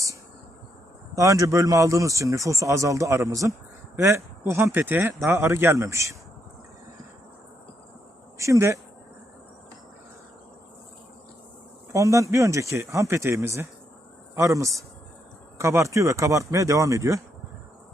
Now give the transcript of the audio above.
Daha önce bölme aldığımız için nüfusu azaldı arımızın ve bu ham peteğe daha arı gelmemiş. Şimdi ondan bir önceki ham peteğimizi arımız kabartıyor ve kabartmaya devam ediyor.